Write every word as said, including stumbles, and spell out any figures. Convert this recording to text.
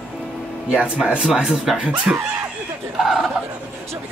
Yeah, it's my, that's my subscription too.